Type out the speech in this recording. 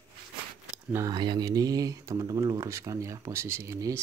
Nah, yang ini teman-teman luruskan ya posisi ini.